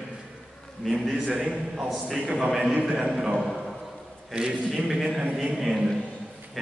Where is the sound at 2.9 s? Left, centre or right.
Right.